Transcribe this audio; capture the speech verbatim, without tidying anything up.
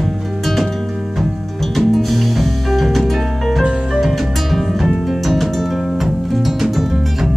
(no speech)